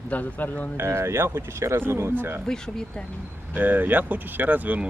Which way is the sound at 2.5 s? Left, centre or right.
Centre.